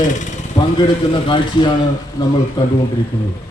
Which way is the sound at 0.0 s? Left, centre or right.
Left.